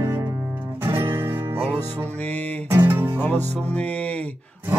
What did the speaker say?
Alles voor mij, alles voor mij.